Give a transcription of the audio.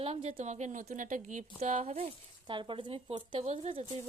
যে তোমাকে নতুন একটা গিফট দেওয়া হবে, তারপরে তুমি পড়তে বসবে, তো তুমি।